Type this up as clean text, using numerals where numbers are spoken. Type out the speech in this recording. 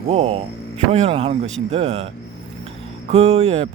표현을 하는 것인데 그의.